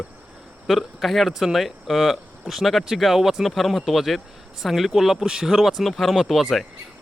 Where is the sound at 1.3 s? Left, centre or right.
Centre.